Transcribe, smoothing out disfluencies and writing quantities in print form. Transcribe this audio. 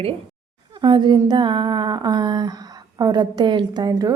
ಆದ್ದರಿಂದ ಅವ್ರ ಅತ್ತೆ ಹೇಳ್ತಾಯಿದ್ರು.